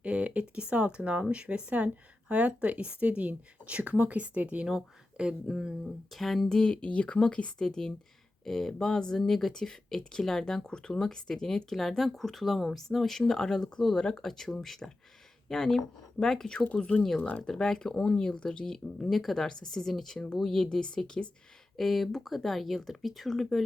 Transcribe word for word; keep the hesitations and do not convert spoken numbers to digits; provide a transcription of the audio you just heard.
etkisi altına almış ve sen hayatta istediğin, çıkmak istediğin, o e, kendi yıkmak istediğin, e, bazı negatif etkilerden kurtulmak istediğin etkilerden kurtulamamışsın ama şimdi aralıklı olarak açılmışlar. Yani belki çok uzun yıllardır, belki on yıldır, ne kadarsa sizin için bu yedi sekiz, e, bu kadar yıldır bir türlü böyle